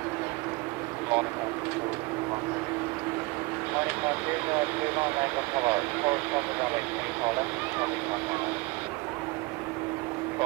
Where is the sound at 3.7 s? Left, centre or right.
Right.